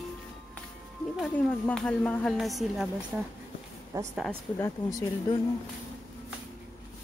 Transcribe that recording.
Di ba rin magmahal-mahal na sila basta taas-taas po datong sweldo, no?